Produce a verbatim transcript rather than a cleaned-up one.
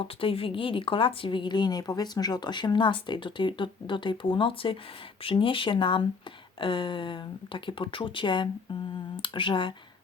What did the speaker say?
Od tej wigilii, kolacji wigilijnej, powiedzmy, że od osiemnastej do tej, do, do tej północy przyniesie nam y, takie poczucie, y, że